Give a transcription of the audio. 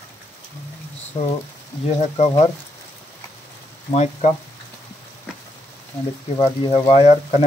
सो ये है cover mic का, एंड इसके बाद ये है वायर।